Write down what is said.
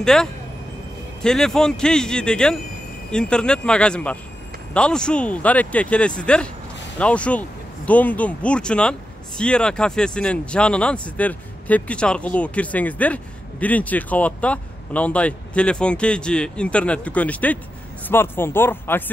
Телефон KG деген интернет магазин бар. Дал ушул дарекке келесиздер. Мына ушул домдун бурчунан, Сиера кафесинин жанынан сиздер тепкич аркылуу кирсеңиздер, биринчи кабатта мынандай Телефон KG интернет дүкөнү иштейт. Смартфондор.